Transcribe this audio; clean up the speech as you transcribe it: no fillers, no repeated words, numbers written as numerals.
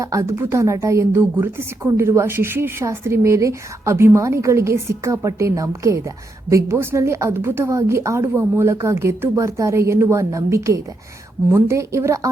ಅದ್ಭುತ ನಟ ಎಂದು ಗುರುತಿಸಿಕೊಂಡಿರುವ ಶಿಶಿರ್ ಶಾಸ್ತ್ರಿ ಮೇಲೆ ಅಭಿಮಾನಿಗಳಿಗೆ ಸಿಕ್ಕಾಪಟ್ಟೆ ನಂಬಿಕೆ ಇದೆ. ಬಿಗ್ ಬಾಸ್ನಲ್ಲಿ ಅದ್ಭುತವಾಗಿ ಆಡುವ ಮೂಲಕ ಗೆದ್ದು ಬರ್ತಾರೆ ಎನ್ನುವ ನಂಬಿಕೆ ಇದೆ. ಮುಂದೆ ಇವರ.